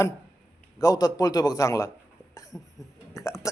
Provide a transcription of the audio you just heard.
गवतात पळतोय बघ चांगला. आता.